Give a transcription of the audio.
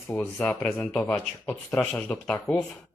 Zaprezentować odstraszacz do ptaków.